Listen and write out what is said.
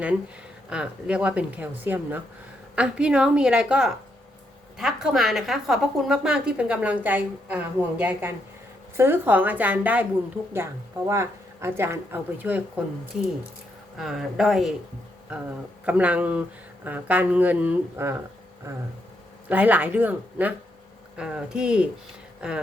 นั้น เรียกว่าเป็นแคลเซียมเนาะ อ่ะพี่น้องมีอะไรก็ ทักเข้ามานะคะ ขอบพระคุณมาก ๆ ที่เป็นกำลังใจห่วงใยกัน ซื้อของอาจารย์ได้บุญทุกอย่าง เพราะว่าอาจารย์เอาไปช่วยคนที่ ด้อย กำลัง การเงิน หลาย ๆ เรื่องนะ ที่